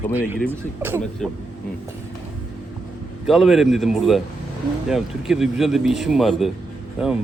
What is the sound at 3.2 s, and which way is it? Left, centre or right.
A man's voice, centre.